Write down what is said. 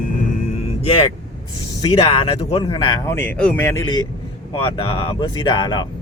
แยกสีดานะทุกคนข้างหน้าเขานี่เออแมนอีหลีฮอดอำเภอสีดาแล้ว